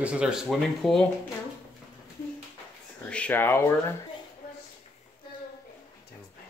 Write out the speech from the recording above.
This is our swimming pool. No. Our shower.